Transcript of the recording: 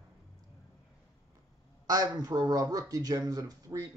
Ivan Provorov, rookie gems out of 3.